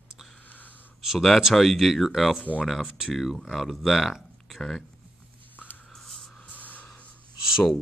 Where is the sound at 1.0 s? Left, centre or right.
Centre.